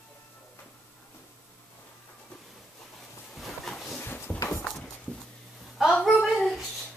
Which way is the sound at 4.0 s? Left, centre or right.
Left.